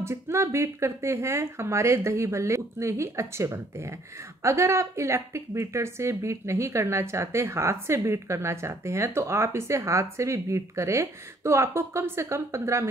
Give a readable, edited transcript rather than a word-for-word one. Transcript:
जितना बीट करते हैं हमारे दही भल्ले उतने ही अच्छे बनते हैं। अगर आप इलेक्ट्रिक बीटर से बीट नहीं करना चाहते, हाथ से बीट करना चाहते हैं, तो आप इसे हाथ से भी बीट करें तो आपको कम से कम 15 मिनट।